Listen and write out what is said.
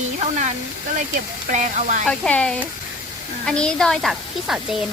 นี้เท่านั้นก็เลยเก็บแปรงเอาไว้ โอเค อันนี้ดอยจากพี่สาวเจน